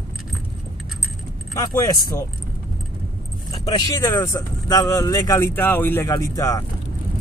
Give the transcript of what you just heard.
Ma questo, a prescindere dalla legalità o illegalità,